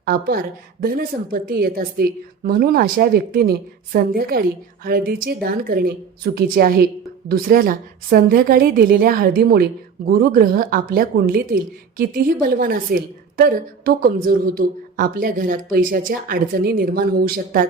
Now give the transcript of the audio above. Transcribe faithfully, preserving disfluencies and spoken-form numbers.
अपार धनसंपत्ती येत असते. म्हणून अशा व्यक्तीने संध्याकाळी हळदीचे दान करणे चुकीचे आहे. दुसऱ्याला संध्याकाळी दिलेल्या हळदीमुळे गुरुग्रह आपल्या कुंडलीतील कितीही बलवान असेल तर तो कमजोर होतो. आपल्या घरात पैशाच्या अडचणी निर्माण होऊ शकतात.